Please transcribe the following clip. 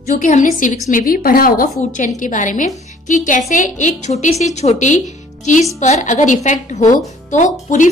जो कि हमने सिविक्स में भी पढ़ा होगा फूड चेन के बारे में, कि कैसे एक छोटी सी छोटी चीज पर अगर इफेक्ट हो तो पूरी।